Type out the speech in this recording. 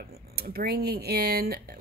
Bringing in